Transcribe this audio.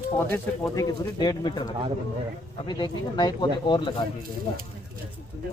पौधे से पौधे की दूरी 1.5 मीटर रखी। अभी देखेंगे नए पौधे और लगा दिए गए हैं।